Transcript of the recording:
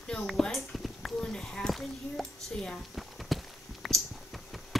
know what's going to happen here. So yeah.